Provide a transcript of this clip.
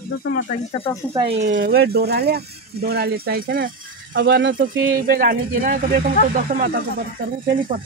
दशा माता की कथा सुताई वे डोराले डोराले चाहिए ना। अब न तो कि बे रानी जी ना कभी कम तो दशा माता को व्रत करूँ पहली।